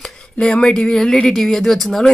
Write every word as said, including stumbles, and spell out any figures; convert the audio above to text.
இல்லை Mi TV, LED TV எது வச்சிருந்தாலும்.